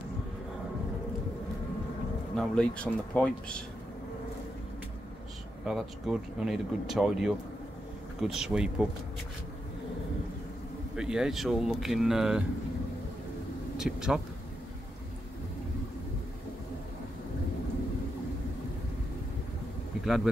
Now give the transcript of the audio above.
No leaks on the pipes. Oh, that's good. I need a good tidy up, good sweep up. But yeah, it's all looking tip top. Be glad when